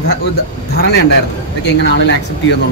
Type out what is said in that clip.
ഒരു ധാരണയുണ്ടായിരുന്നു, ഇതൊക്കെ എങ്ങനെ ആളുകൾ ആക്സെപ്റ്റ് ചെയ്യുന്നുള്ളത്.